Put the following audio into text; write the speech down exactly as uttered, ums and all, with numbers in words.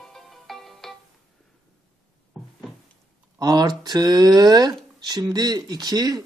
Artı şimdi iki.